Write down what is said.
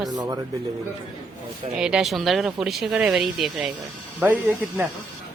লবারের বেলে দিবে। এটা সুন্দর করে পরিষ্কার করে এবার দিয়ে ফ্রাই করে। ভাই, ये कितना?